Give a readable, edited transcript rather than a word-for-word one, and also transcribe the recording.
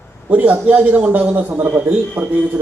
ഒരു അത്യാഹിതം ഉണ്ടാകുന്ന സന്ദർഭത്തിൽ പ്രത്യേകിച്ച്.